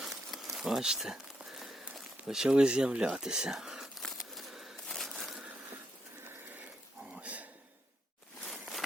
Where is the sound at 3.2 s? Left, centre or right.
Centre.